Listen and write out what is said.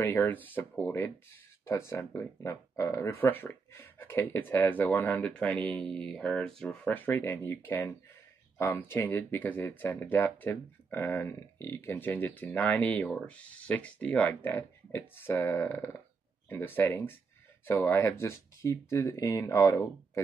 Hertz supported touch sampling, no, refresh rate. Okay, it has a 120 hertz refresh rate, and you can change it because it's an adaptive, and you can change it to 90 or 60 like that. It's in the settings. So I have just kept it in auto.